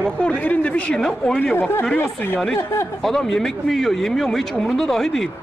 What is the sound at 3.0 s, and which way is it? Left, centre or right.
Speech, centre.